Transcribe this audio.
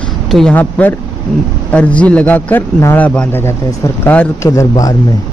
तो यहाँ पर अर्जी लगाकर नाड़ा बांधा जाता है सरकार के दरबार में।